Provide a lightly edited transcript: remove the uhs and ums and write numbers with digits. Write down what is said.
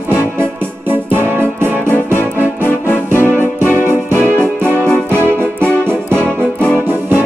(no speech)